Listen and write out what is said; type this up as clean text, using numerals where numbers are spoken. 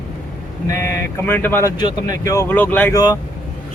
ને કમેન્ટમાં લખજો તમને કેવો વ્લોગ લાગ્યો.